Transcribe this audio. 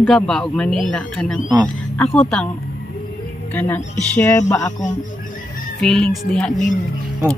Ba og Manila kanang ako tang kanang share ba akong feelings diha nimo. Oh.